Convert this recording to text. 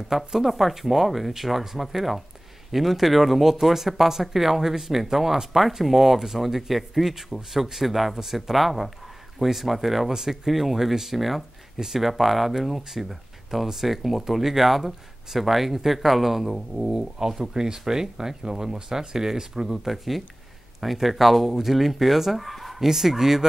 Então, toda a parte móvel a gente joga esse material. E no interior do motor você passa a criar um revestimento. Então as partes móveis, onde que é crítico, se oxidar você trava, com esse material você cria um revestimento e se estiver parado ele não oxida. Então você com o motor ligado, você vai intercalando o Auto Clean Spray, né, que não vou mostrar, seria esse produto aqui, né, intercala o de limpeza, em seguida.